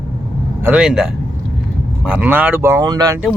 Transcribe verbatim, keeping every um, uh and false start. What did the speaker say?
అర్థమైందా? మర్నాడు బాగుండాలంటే.